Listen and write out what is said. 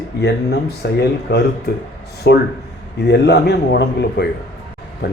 எண்ணம், செயல், கருத்து, சொல், இது எல்லாமே நம்ம உடம்புக்குள்ளே போயிடும். இப்போ.